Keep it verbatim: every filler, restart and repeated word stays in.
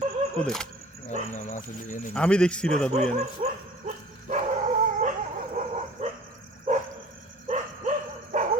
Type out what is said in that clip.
কোথায়? আর না, মাছ হলে এনে। আমি দেখছি রে দাদু এনে।